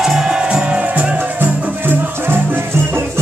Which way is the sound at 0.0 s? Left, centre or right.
Centre.